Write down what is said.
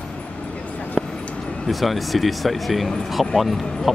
This one is city sightseeing. Hop on, hop.